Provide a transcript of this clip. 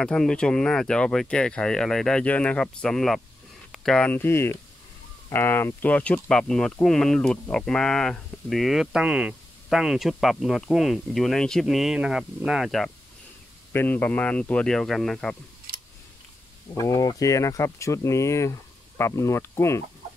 ท่านผู้ชมน่าจะเอาไปแก้ไขอะไรได้เยอะนะครับสำหรับ การที่ ตัวชุดปรับหนวดกุ้งมันหลุดออกมาหรือตั้งชุดปรับหนวดกุ้งอยู่ในคลิปนี้นะครับน่าจะ เป็นประมาณตัวเดียวกันนะครับ โอเคนะครับชุดนี้ปรับหนวดกุ้ง